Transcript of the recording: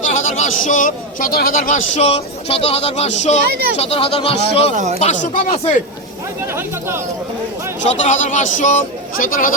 17,500, 17,500, 17,500, 17,500, 500 কম আছে। 17,500, 17,000।